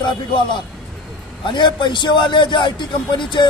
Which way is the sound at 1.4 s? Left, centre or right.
Left.